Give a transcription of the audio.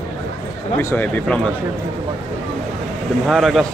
Vi så här, vi är framme. De här.